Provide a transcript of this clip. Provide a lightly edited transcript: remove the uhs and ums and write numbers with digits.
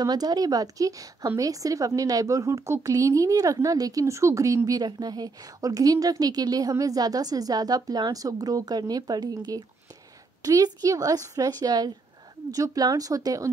समझ आ रही है बात की हमें सिर्फ अपने नेबरहुड को क्लीन ही नहीं रखना, लेकिन उसको ग्रीन भी रखना है और ग्रीन रखने के लिए हमें ज़्यादा से ज़्यादा प्लांट्स ग्रो करने पड़ेंगे। Trees give us fresh air. जो प्लांट्स होते हैं उन।